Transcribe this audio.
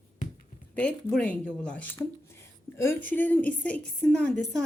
Ve bu renge ulaştım. Ölçülerim ise ikisinden de sadece